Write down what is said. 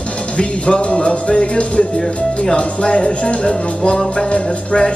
Viva Las Vegas with your neon flashing and the one band that's crashing.